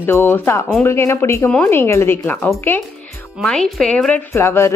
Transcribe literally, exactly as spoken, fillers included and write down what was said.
Dosa. உங்களுக்கு என்ன பிடிக்குமோ நீங்கள் எழுதிக்கலாம். Okay, my favourite flower.